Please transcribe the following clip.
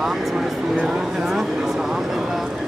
Arm zum Beispiel, ja. Extra Armbänder.